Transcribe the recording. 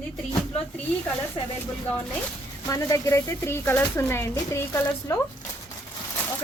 త్రీలో 3 కలర్స్ అవైలబుల్గా ఉన్నాయి. మన దగ్గర అయితే 3 కలర్స్ ఉన్నాయండి. 3 కలర్స్లో.